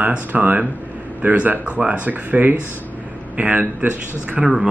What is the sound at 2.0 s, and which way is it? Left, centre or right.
Speech, right.